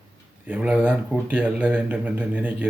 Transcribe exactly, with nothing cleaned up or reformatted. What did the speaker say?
எவ்வளவுதான் கூட்டி அள்ள வேண்டும் என்று நினைக்கிறோம்.